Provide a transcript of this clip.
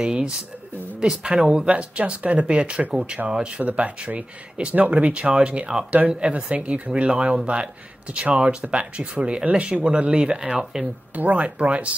This panel, that's just going to be a trickle charge for the battery. It's not going to be charging it up. Don't ever think you can rely on that to charge the battery fully, unless you want to leave it out in bright, bright